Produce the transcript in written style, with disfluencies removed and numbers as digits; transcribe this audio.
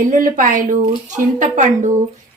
వెల్లుల్లిపాయలు, చింతపండు.